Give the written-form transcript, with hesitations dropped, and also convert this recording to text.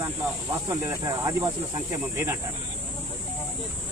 దాంట్లో వాస్తవం లేదంటారు, ఆదివాసుల సంక్షేమం లేదంటారు.